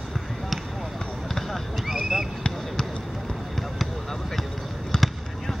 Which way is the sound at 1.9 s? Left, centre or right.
Centre.